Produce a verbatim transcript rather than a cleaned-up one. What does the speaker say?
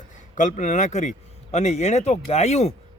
કલ્પના ના કરી. અને એણે તો ગાયું.